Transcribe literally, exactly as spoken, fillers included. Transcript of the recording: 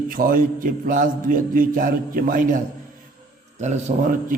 ছয় হচ্ছে প্লাস, দুই আর দুই চার হচ্ছে মাইনাস, তাহলে সমান হচ্ছে।